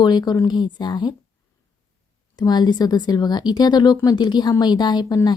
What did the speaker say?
गोळे करून घ्यायचे आहेत. तुम्हाला दिसत असेल बघा, इथे आता लोक म्हणतील की हा मैदा आहे, पण नाही.